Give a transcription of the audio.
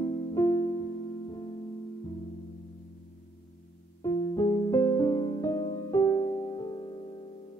(no speech)